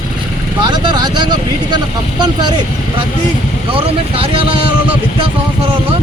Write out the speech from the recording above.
భారత రాజ్యాంగ పీఠికను కంపల్సరీ ప్రతి గవర్నమెంట్ కార్యాలయాలలో, విద్యా సంస్థలలో.